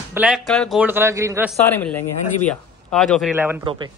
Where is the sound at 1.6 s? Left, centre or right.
Centre.